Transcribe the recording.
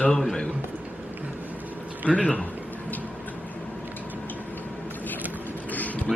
쳐다보지 말고. 들리잖아.